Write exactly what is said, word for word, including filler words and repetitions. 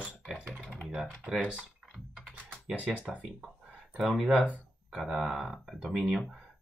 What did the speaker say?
etcétera. Unidad tres y así hasta cinco. Cada unidad, cada dominio,